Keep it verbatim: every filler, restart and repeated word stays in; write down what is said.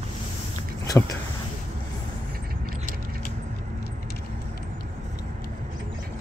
감사합니다.